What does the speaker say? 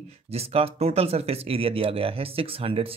जिसका total surface area दिया गया है 600।